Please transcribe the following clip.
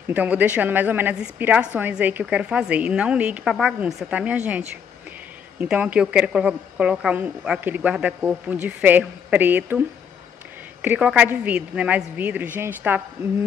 Então, vou deixando mais ou menos as inspirações aí que eu quero fazer. E não ligue pra bagunça, tá, minha gente? Então, aqui eu quero colocar aquele guarda-corpo de ferro preto. Queria colocar de vidro, né? Mas vidro, gente, tá.